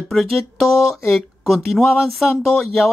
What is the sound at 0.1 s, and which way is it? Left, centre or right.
Speech, centre.